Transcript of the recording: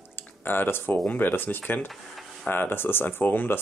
Das Forum, wer das nicht kennt, das ist ein Forum, das